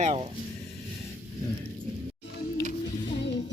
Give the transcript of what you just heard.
ว